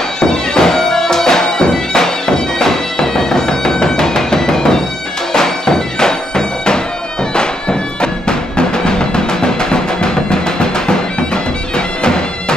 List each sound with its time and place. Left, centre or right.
0.2 s bagpipes: centre